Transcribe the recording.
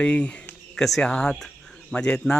कसे आहात? मजेत ना?